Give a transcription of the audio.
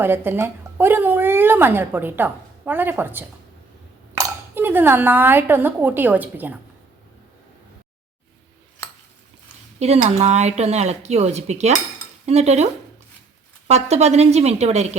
അതുപോലെ തന്നെ ഒരു നുള്ളു മഞ്ഞൾപ്പൊടി കേട്ടോ, വളരെ കുറച്ച്. ഇനി ഇത് നന്നായിട്ടൊന്ന് കൂട്ടി യോജിപ്പിക്കണം. ഇത് നന്നായിട്ടൊന്ന് ഇളക്കി യോജിപ്പിക്കുക. എന്നിട്ടൊരു 10-15 മിനിറ്റ് ഇവിടെ ഇരിക്കുക.